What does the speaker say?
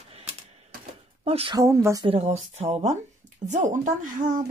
Mal schauen, was wir daraus zaubern. So, und dann habe